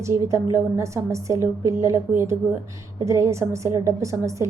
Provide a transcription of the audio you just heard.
జీవితంలో ఉన్న సమస్యలు, పిల్లలకు ఎదురయ్యే సమస్యలు, డబ్బు సమస్యలు.